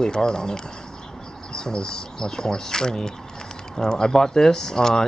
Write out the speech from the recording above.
Really hard on it. This one is much more springy. I bought this on